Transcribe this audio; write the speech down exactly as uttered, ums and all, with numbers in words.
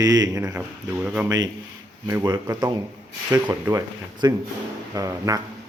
อย่างเงี้ยนะครับ ดูแล้วก็ไม่ไม่ work ก็ต้องช่วยขนด้วยนะซึ่งเอ่อหนัก